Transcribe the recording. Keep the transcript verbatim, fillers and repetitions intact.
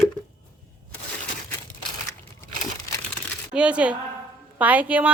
কি হয়েছে? পায়ে কে?